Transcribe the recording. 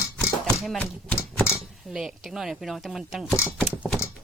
ตำให้มัน แหลกจักหน่อยเนี่ยพี่น้องจังมันจัง